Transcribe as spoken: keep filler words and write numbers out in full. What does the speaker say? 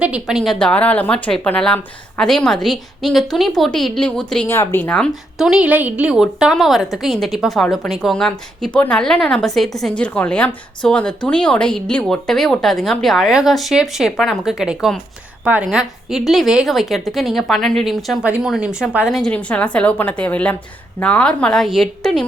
டிப்பை நீங்கள் தாராளமாக ட்ரை பண்ணலாம். அதே மாதிரி நீங்கள் துணி போட்டு இட்லி ஊற்றுறீங்க அப்படின்னா துணியில் இட்லி ஒட்டாமல் வரத்துக்கு இந்த டிப்பை ஃபாலோ பண்ணிக்கோங்க. இப்போது நல்லெண்ணெய் நம்ம சேர்த்து செஞ்சுருக்கோம் இல்லையா, ஸோ அந்த துணியோட இட்லி ஒட்டவே ஒட்டாதுங்க. அப்படி அழகாக ஷேப் ஷேப்பாக நமக்கு கிடைக்கும். பாருங்கள், இட்லி வேக வைக்கிறதுக்கு நீங்கள் பன்னெண்டு நிமிஷம், பதிமூணு நிமிஷம், பதினஞ்சு நிமிஷம்லாம் செலவு பண்ண தேவையில்லை. நார்மலாக எட்டு நிமிஷம்.